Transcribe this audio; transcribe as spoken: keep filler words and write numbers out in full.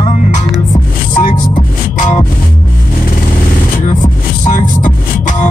Nigga, six, ball. Nigga, six, ball.